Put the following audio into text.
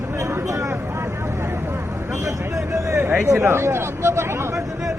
கை சின்னம்.